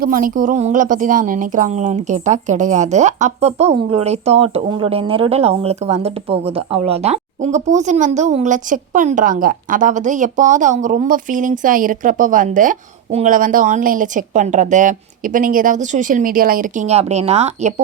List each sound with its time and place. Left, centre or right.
0.0 s a woman's voice: right